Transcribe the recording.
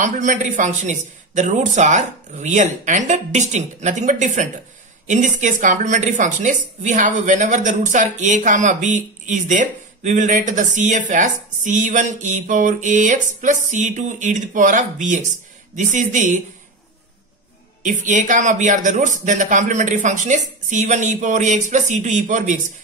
Complementary function is the roots are real and distinct, nothing but different. In this case, complementary function is we have whenever the roots are a comma b is there, we will write the CF as c1 e power ax plus c2 e to the power of bx. This is the, if a comma b are the roots, then the complementary function is c1 e power ax plus c2 e power bx.